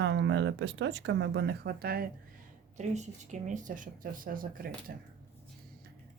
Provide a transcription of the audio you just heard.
Ми лепесточками, бо не вистачає трішечки місця, щоб це все закрити.